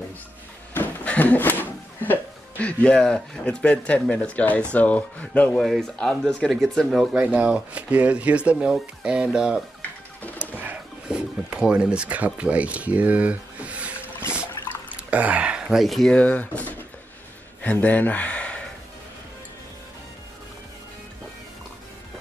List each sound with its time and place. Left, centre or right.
0.7 s speech: left; by 7.2 s centre
7.2 s speech: centre
11.1 s speech: centre
14.3 s a sound: centre
16.1 s speech: centre